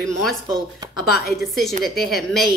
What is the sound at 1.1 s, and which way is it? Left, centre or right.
Speech, left.